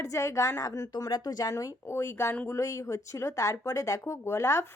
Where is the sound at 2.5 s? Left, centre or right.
Left.